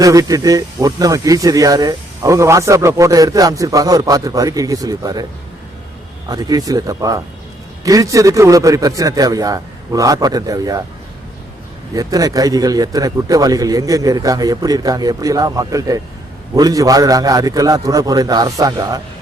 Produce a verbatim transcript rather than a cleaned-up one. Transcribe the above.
விட்டுட்டு ஒட்டினவன் கிழிச்சது யாரு? அவங்க வாட்ஸ்அப்ல போட்டோ எடுத்து அனுப்பிச்சிருப்பாங்க, அவர் பார்த்திருப்பாரு, கிழிக்க சொல்லியிருப்பாரு. அது கிழிச்சல தப்பா? கிழிச்சதுக்கு இவ்வளவு பெரிய பிரச்சனை தேவையா? இவ்வளவு ஆர்ப்பாட்டம் தேவையா? எத்தனை கைதிகள், எத்தனை குற்றவாளிகள் எங்கெங்க இருக்காங்க, எப்படி இருக்காங்க, எப்படி எல்லாம் மக்கள்கிட்ட ஒளிஞ்சு வாழுறாங்க, அதுக்கெல்லாம் துணை போற இந்த அரசாங்கம்.